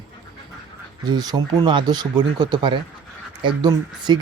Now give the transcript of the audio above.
যদি সম্পূর্ণ আদর্শ বোর্ডিং করতে পারে, একদম।